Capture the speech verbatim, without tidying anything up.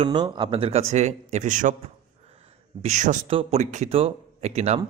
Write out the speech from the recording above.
জন্য আপনাদের কাছে এফিস শপ বিশ্বস্ত পরীক্ষিত একটি নাম।